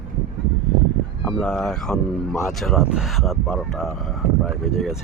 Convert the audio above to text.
আমরা এখন মাঝরাত, রাত 12টা প্রায় বেজে গেছে।